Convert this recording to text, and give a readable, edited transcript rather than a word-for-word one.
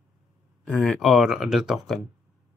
or the token.